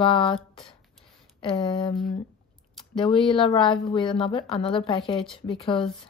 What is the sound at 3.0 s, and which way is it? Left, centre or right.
Speech, centre.